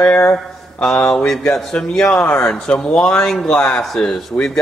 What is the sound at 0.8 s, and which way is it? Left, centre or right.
Speech, centre.